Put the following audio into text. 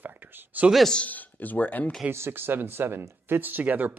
Factors. So this is where MK677 fits together.